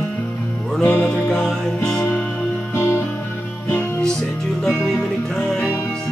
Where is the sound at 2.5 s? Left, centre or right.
Left.